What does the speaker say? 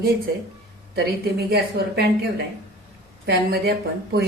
घ्यायचंय. तर इथे मी गॅसवर पॅन ठेवलाय. पॅनमध्ये आपण पोहे.